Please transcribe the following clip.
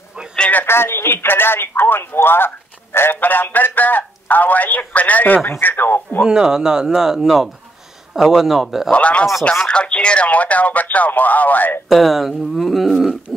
زەویەکانی هی کەلاری کۆن بووە بەرامبەر بە ئاواییەک بە ناوی بنگردەوە بووە. نا نا نا نابێ ئەوە نابێ. وەڵا مامۆستا من خەڵکی ئێرەم وەتاوە بەرچاومەوە ئاوایە.